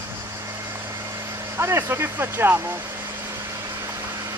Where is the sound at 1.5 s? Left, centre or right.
Right.